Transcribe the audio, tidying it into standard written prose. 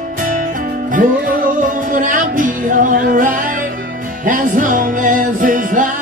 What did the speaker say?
Oh, but I'll be alright as long as there's life.